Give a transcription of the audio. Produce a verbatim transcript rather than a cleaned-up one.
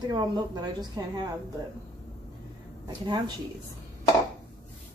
Think about milk that I just can't have, but I can have cheese.